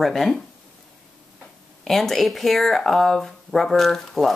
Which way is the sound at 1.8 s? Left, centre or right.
Centre.